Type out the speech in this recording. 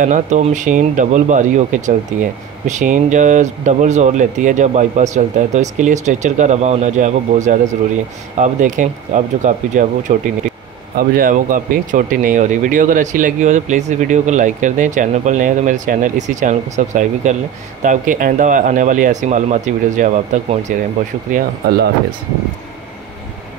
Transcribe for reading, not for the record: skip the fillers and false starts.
ना तो machine double भारी होकर चलती है, मशीन जो डबल ज़ोर लेती है जब बाईपास चलता है। तो इसके लिए स्ट्रेचर का रवा होना जो है वो बहुत ज़्यादा ज़रूरी है। अब देखें, अब जो कापी जो है वो छोटी नहीं, अब जो है वो कापी छोटी नहीं हो रही। वीडियो अगर अच्छी लगी हो तो प्लीज़ इस वीडियो को लाइक कर दें। चैनल पर नए हैं तो मेरे चैनल इसी चैनल को सब्सक्राइब भी कर लें ताकि आइंदा आने वाली ऐसी मालूमाती वीडियो जो है आप तक पहुँचती रहें। बहुत शुक्रिया, अल्लाह हाफिज़।